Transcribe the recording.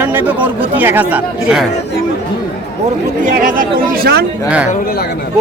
নেবে গরু প্রতি 1000। হ্যাঁ। গরু প্রতি 1000 কমিশন। হ্যাঁ।